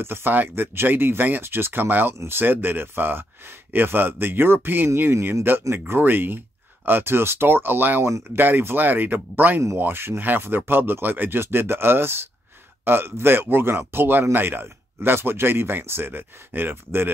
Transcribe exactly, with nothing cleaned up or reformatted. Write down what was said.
The fact that J D Vance just come out and said that if uh, if uh, the European Union doesn't agree uh, to start allowing Daddy Vladdy to brainwashing half of their public like they just did to us, uh, that we're gonna pull out of NATO. That's what J D Vance said. That if, that